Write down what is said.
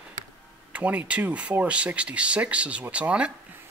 22,466 is what's on it.